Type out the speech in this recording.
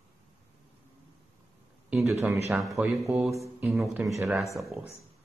این دوتا می‌شن پای قوس، این نقطه می‌شه رأس قوس.